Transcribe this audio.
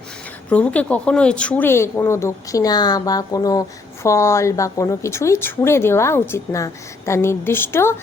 প্রভুকে কখনোই ছুঁড়ে কোনো দক্ষিণা বা কোনো ফল বা কোনো কিছুই ছুঁড়ে দেওয়া উচিত না। তার নির্দিষ্ট।